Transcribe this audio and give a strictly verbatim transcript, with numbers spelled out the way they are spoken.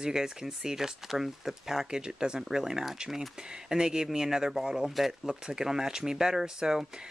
As you guys can see just from the package, it doesn't really match me. And they gave me another bottle that looked like it'll match me better, so.